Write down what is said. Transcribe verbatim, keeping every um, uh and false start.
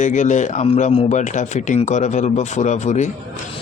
গেলে আমরা মোবাইলটা ফিটিং করে ফেলবো পুরোপুরি।